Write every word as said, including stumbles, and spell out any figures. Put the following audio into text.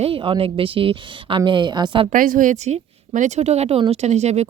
অনেক বেশি আমি সারপ্রাইজ হয়েছি, মানে ছোটোখাটো অনুষ্ঠান হিসেবে।